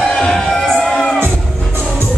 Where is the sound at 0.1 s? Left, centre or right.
Centre.